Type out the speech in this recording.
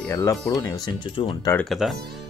ఎల్లప్పుడూ నివసించుచూ ఉంటాడు కదా.